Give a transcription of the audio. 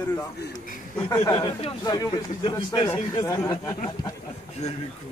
Przynajmniej umiesz liczyć do czterech.